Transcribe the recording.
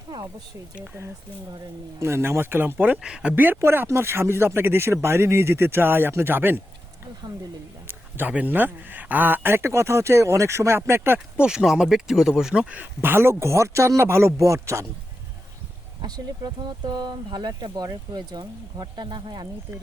হ্যাঁ, অবশ্যই, যেহেতু মুসলিম ঘরের মেয়ে। নামাজ কালাম পড়েন। আর বিয়ের পরে আপনার স্বামী যদি আপনাকে দেশের বাইরে নিয়ে যেতে চায়, আপনি যাবেন? আলহামদুলিল্লাহ। যাবেন না? আর একটা কথা হচ্ছে, অনেক সময় আপনি একটা প্রশ্ন, আমার ব্যক্তিগত প্রশ্ন, ভালো ঘর চান না ভালো বর চান? আসলে প্রথমত ভালো একটা বরের প্রয়োজন, ঘরটা না হয় আমিই তৈরি।